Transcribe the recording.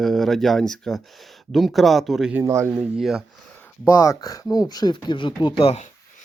Радянська. Домкрат оригінальний є. Бак, ну, обшивки вже тут.